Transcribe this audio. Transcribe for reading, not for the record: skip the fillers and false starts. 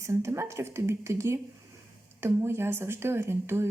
См, тому я завжди орієнтуюся.